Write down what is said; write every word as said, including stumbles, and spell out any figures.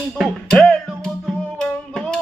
ಹೇಳುವುದು ಒಂದು.